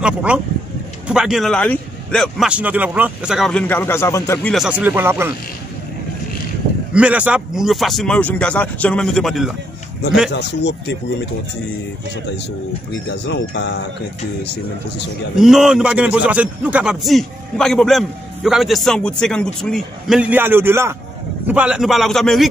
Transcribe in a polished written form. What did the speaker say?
Nan ponp lan, pou pa gen nan lari, lè machin antre nan ponp lan, lè sa kapab jwenn galon gaz la vann tèl pri, lè sa si l vle pran l la pran l. Men lè sa, moun yo fasilman yo jwenn gaz la, jan nou menm nou te mande l la. Nan kad sa, si w opte pou yo mete yon ti pousantaj sou pri gaz lan, ou pa krent ke se menm pozisyon ki avèk? Non, nou pa gen menm pozisyon paske nou kapab di, nou pa gen pwoblèm. Yo ka mete 100 goud, 50 goud sou li, men li ale odela. Nou pa la pou sa, men.